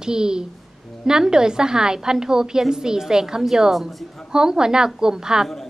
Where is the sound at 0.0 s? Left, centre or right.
Centre.